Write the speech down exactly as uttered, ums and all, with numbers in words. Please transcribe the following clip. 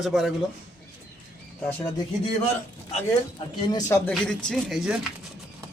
আছে পায়রাগুলো, তা সেটা দেখিয়ে দিই এবার আগে। আর কেনের সাপ দেখিয়ে দিচ্ছি, এই যে।